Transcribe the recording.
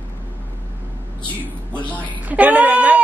You were lying. കണ്ടില്ലേ? ഞാൻ